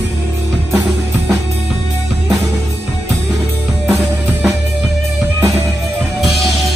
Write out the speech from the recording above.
(no speech)